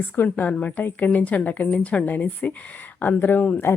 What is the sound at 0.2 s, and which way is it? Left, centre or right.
A woman's voice, left.